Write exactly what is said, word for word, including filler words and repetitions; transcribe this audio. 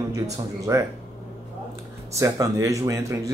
No dia de São José, sertanejo entra em